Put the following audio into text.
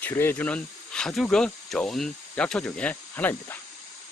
치료해주는 아주 좋은 약초 중에 하나입니다.